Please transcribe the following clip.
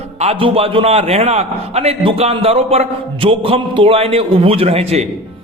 આજુબાજુના રહેણાંક અને દુકાનદારો પર જોખમ તોળાઈને ઊભું જ રહે છે.